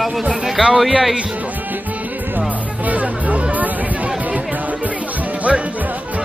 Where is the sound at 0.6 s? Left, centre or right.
Centre.